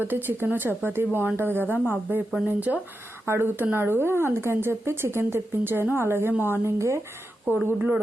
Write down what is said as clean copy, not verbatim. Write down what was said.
Chicken chapati బాగుంటుంది కదా, మా అబ్బాయి ఎప్పటి నుంచో అడుగుతున్నాడు, అందుకని చెప్పి చికెన్ తెప్పించాను. అలాగే మార్నింగే కోడిగుడ్లు.